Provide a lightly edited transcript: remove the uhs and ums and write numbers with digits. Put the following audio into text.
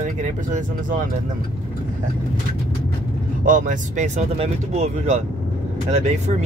Que nem prestou atenção no isolamento, né, mano? Ó, mas a suspensão também é muito boa, viu, jovem? Ela é bem firminha.